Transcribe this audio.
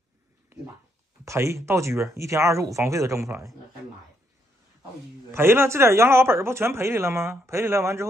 赔到撅，一天25房费都挣不出来。还买，赔了这点养老本不全赔里了吗？赔里了完之后。